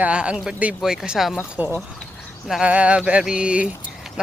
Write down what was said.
Ang birthday boy kasama ko na very.